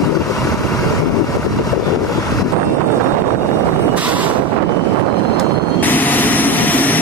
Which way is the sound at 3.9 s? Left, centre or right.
Right.